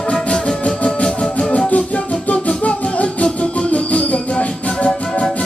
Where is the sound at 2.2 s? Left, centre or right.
Left.